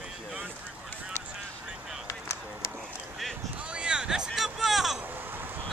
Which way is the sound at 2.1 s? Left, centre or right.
Left.